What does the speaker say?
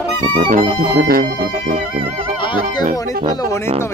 Ah, qué bonito es lo bonito.